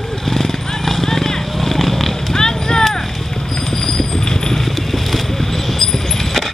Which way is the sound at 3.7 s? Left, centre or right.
Left.